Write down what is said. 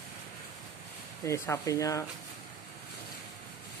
Ini sapinya.